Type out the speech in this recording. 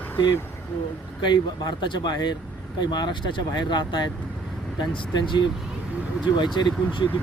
ते काही भारताच्या बाहेर, काही महाराष्ट्राच्या बाहेर राहत आहेत. त्यांची जी वैचारिक उंची ती.